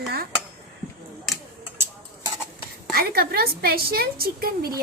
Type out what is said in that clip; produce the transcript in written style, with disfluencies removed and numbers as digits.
அதுக்கப்புறம் special chicken biryani.